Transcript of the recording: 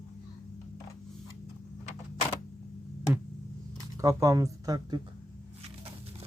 Kapağımızı taktık.